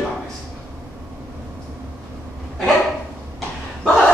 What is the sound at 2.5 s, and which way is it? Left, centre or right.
Dog, centre.